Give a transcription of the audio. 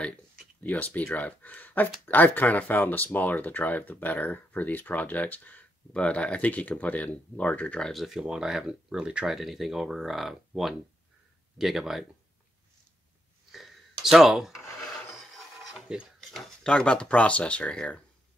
USB drive. I've kind of found the smaller the drive, the better for these projects, but I think you can put in larger drives if you want. I haven't really tried anything over 1 gigabyte. So, talk about the processor here.